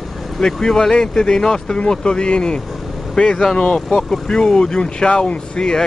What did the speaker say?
L'equivalente dei nostri motorini, pesano poco più di un ciao, un sì,